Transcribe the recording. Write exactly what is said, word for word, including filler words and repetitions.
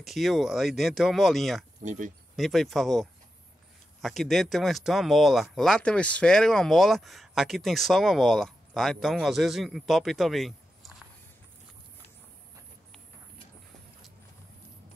Aqui, aí dentro tem uma molinha. Limpa aí. Limpa aí, por favor. Aqui dentro tem uma, tem uma mola. Lá tem uma esfera e uma mola. Aqui tem só uma mola, tá? Então, às vezes entope também.